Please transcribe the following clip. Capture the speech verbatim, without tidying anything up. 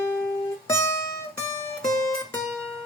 (no speech)